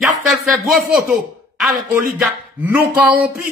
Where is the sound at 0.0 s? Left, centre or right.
Centre.